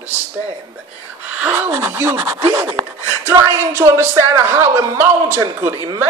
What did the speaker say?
Understand how you did it, trying to understand how a mountain could emerge.